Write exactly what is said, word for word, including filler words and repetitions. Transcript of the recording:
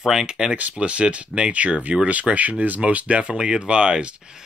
Frank and explicit nature. Viewer discretion is most definitely advised.